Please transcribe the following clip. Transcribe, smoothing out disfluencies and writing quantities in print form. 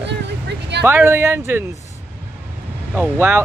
Literally freaking out. Fire the engines. Oh wow.